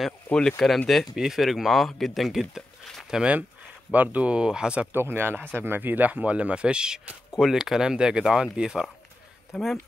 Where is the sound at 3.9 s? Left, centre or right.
Right.